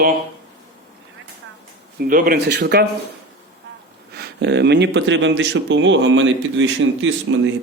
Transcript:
Добре, це швидка? Мені потрібна медична допомога, у мене підвищений тиск, у мене.